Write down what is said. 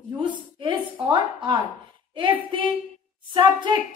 use is or are. If the subject